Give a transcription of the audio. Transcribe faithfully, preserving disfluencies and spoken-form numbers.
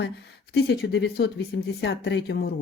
В тисяча дев'ятсот вісімдесят третьому.